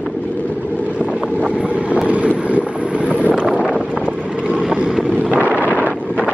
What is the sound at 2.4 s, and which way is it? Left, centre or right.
Vehicle, right.